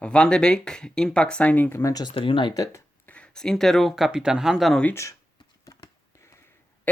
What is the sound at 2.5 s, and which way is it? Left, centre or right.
Speech, left.